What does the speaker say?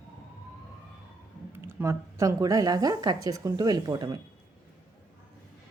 మొత్తం కూడా ఇలాగా కట్ చేసుకుంటూ వెళ్ళిపోవటమే.